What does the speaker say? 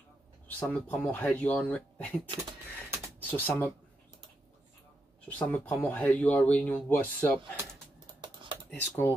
Ça me prend mon head, you on. So ça me prend mon head, you already know what's up. Let's go.